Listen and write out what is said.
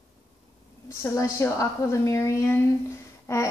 Celestial Aqua Lemurian.